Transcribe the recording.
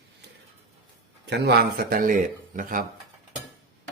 ชั้นวางสแตนเลสนะครับ